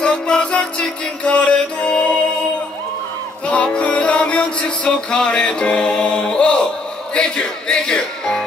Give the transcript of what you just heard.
바삭바삭 치킨 카레도 바쁘다면 즉석 카레도. Thank you, thank you.